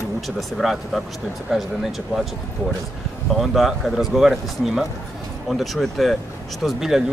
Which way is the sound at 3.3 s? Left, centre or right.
Centre.